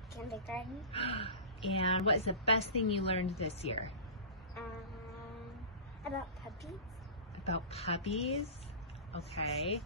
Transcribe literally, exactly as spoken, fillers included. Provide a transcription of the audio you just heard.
Kindergarten. And what is the best thing you learned this year? Um, about puppies. About puppies? Okay.